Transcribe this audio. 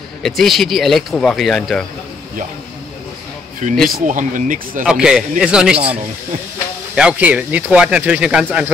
Jetzt sehe ich hier die Elektro-Variante. Ja. Für Nitro haben wir nichts. Okay, ist noch nichts. Planung. Ja, okay. Nitro hat natürlich eine ganz andere